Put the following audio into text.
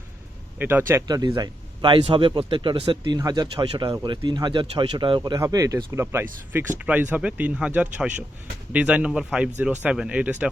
এটা হচ্ছে একটা ডিজাইন। প্রাইস হবে প্রত্যেকটা ড্রেসের 3600 টাকা করে, 3600 টাকা করে হবে এই ড্রেসগুলো price, fixed price হবে 3600। ডিজাইন নম্বর 507। এই ড্রেসটা।